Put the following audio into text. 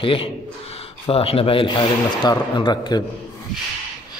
صحيح. فإحنا بهاي الحالة بنضطر نركب.